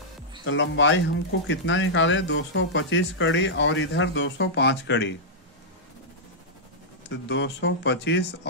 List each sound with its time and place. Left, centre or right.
0.5 s speech: left
7.1 s speech: left